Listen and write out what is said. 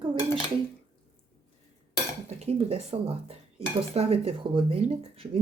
Вимішаю. Отакий буде салат. І поставити в холодильник, щоб він.